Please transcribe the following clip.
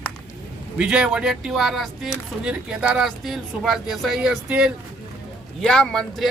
विजय वडेट्टीवार असतील, सुनील केदार असतील, सुभाष देसाई असतील, या मंत्री.